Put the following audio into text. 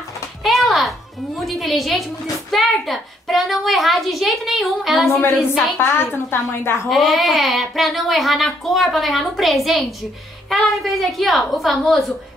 Ela, muito inteligente, muito esperta, pra não errar de jeito nenhum. Ela no número do sapato, no tamanho da roupa. É, pra não errar na cor, pra não errar no presente. Ela me fez aqui, ó, o famoso